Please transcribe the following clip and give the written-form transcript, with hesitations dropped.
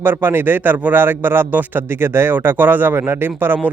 একবার পানি দেয়, তারপরে আরেকবার রাত 10টার দিকে দেয়, ওটা করা যাবে না। ডিম পাড়া মুরগি।